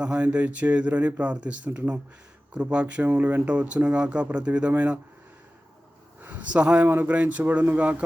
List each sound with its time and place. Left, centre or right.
0.0 s speech: centre
6.2 s a sound: centre
6.8 s a man's voice: right